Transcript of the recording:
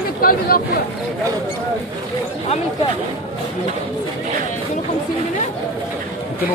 الكلب ده أخويا عامل كام؟ 250 جنيه.